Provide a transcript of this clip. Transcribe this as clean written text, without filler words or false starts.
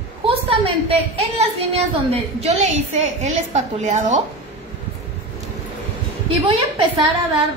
Justamente en las líneas donde yo le hice el espatuleado. Y voy a empezar a dar